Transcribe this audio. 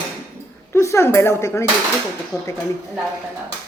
तू सांग बाई, लावते का नाही, कौतुक करते का नाही? लावता लावता.